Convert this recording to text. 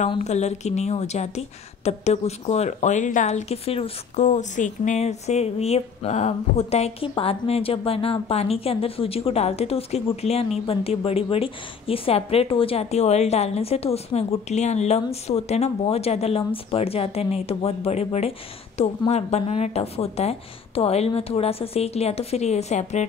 Brown colour की नहीं हो जाती तब तक उसको। और ऑयल डाल के फिर उसको सेकने से ये होता है कि बाद में जब बना पानी के अंदर सूजी को डालते तो उसकी गुठलियाँ नहीं बनती बड़ी बड़ी, ये सेपरेट हो जाती है ऑयल डालने से। तो उसमें गुठलियाँ लम्स होते हैं ना, बहुत ज़्यादा लम्स पड़ जाते हैं, नहीं तो बहुत बड़े बड़े, तो उपमा बनाना टफ होता है। तो ऑयल में थोड़ा सा सेक लिया तो फिर ये सेपरेट।